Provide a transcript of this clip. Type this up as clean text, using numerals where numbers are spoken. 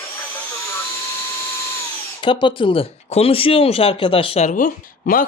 Kapatıldı. Konuşuyormuş arkadaşlar bu. Max.